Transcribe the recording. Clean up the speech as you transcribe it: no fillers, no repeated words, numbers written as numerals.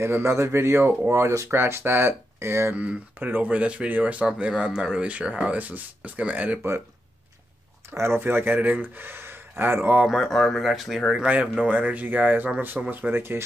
In another video, or I'll just scratch that and put it over this video or something. I'm not really sure how this is going to edit, but I don't feel like editing at all. My arm is actually hurting. I have no energy, guys. I'm on so much medication.